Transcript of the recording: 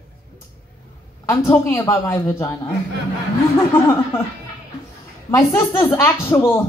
I'm talking about my vagina. My sister's actual